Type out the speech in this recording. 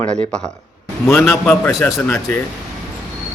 म्हणाले पहा. मनपा प्रशासनाचे.